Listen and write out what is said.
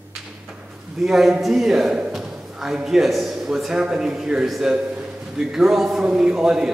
The idea, I guess, what's happening here is that the girl from the audience.